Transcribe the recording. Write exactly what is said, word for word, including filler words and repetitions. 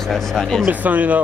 Saniye. on beş saniye daha.